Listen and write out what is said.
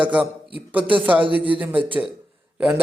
ഇപ്പോഴത്തെ സാഹചര്യം വെച്ച്.